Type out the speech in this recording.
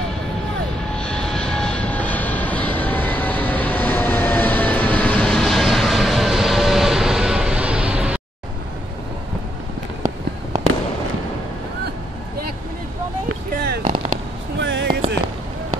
এক মিনিট পরে শেষ, সময় হয়ে গেছে।